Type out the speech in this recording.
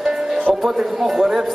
Οπότε λοιπόν χορέψτε.